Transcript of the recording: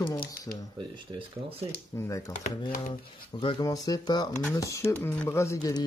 Commence. Oui, je te laisse commencer. D'accord, très bien. Donc on va commencer par Monsieur Braségali.